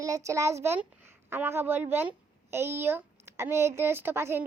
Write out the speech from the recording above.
চলে আসবেন, আমাকে বলবেন এই আমি এই ড্রেসটা পাঠিয়ে।